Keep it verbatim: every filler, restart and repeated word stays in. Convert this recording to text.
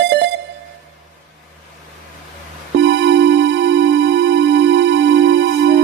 (no speech)